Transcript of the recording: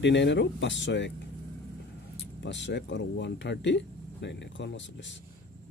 9 আৰু 501, 501 আৰু 139, 139।